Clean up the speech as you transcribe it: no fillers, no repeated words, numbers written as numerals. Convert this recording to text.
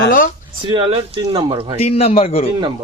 হলো সিরিয়ালের 3 নাম্বার ভাই। 3 নাম্বার গরু। 3 নাম্বার।